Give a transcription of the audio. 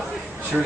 Sure.